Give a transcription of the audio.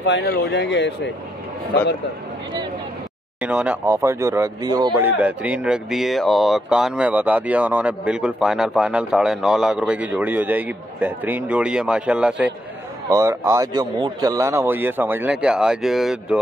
Final हो जाएंगे ऐसे। इन्होंने ऑफर जो रख दी है वो बड़ी बेहतरीन रख दी है और कान में बता दिया उन्होंने बिल्कुल फाइनल फाइनल 9.5 लाख रुपए की जोड़ी हो जाएगी। बेहतरीन जोड़ी है माशाल्लाह से। और आज जो मूड चल रहा है ना वो ये समझ लें कि आज।